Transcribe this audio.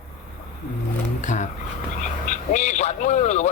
อืมครับ มีฝันมือ